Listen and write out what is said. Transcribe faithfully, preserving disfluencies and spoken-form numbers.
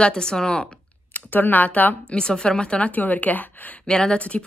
Scusate, sono tornata, mi sono fermata un attimo perché mi era andato tipo